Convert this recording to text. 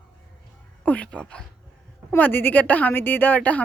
ওলে বাবা, আমার দিদিকে একটা হামি দিয়ে দাও, একটা।